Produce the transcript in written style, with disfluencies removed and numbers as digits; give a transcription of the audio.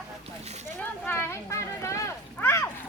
อย่าลืมถ่ายให้ป้าด้วยเด้อ